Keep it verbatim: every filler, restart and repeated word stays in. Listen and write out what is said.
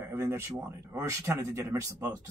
Everything that she wanted. Or she kind of did get a mix of both.